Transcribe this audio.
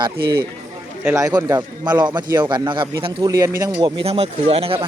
ที่ หลายๆคนกับมาเลาะมาเที่ยวกันนะครับ มีทั้งทุเรียนมีทั้งบวบมีทั้งมะเขือนะครับ